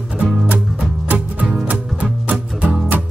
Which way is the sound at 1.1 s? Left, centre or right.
Centre.